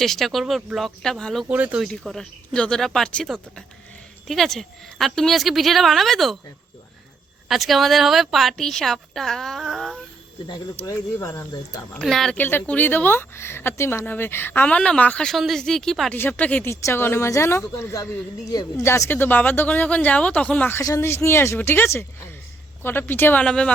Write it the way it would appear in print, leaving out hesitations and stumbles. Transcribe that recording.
চেষ্টা করবো ব্লগটা ভালো করে তৈরি করার, যতটা পারছি ততটা, ঠিক আছে? আর তুমি আজকে পিঠেটা বানাবে তো? আজকে আমাদের হবে পাটি সাপটা। নারকেলটা কুড়িয়ে দেবো আর তুমি বানাবে। আমার না মাখা সন্দেশ দিয়ে কি পাটি সাপটা খেতে ইচ্ছা করে মা, জানো? আজকে তো বাবার দোকানে যখন যাবো তখন মাখা সন্দেশ নিয়ে আসবো, ঠিক আছে? কটা পিঠে বানাবে।